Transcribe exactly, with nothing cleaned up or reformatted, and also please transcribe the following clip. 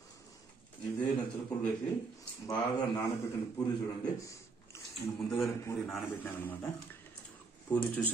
ఇదే నెత్తలపూరిలోకి బాగా నానబెట్టిన పూరి చూడండి. నేను ముందుగానే పూరి నానబెట్టినాను అనమాట. పూరి చూసి.